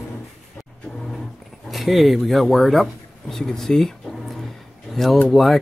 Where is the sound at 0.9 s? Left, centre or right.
Centre.